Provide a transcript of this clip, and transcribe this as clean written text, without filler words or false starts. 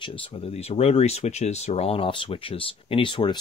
Whether these are rotary switches or on-off switches, any sort of